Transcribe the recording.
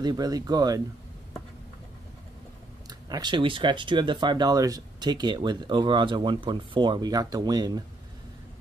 Really, really good. Actually, we scratched two of the $5 ticket with over odds of 1.4. We got the win.